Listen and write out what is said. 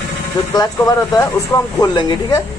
जो clutch cover होता है उसको हम खोल लेंगे, ठीक है।